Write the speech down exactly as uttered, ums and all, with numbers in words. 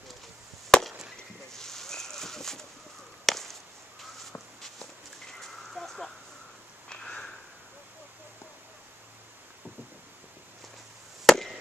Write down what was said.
Fastball.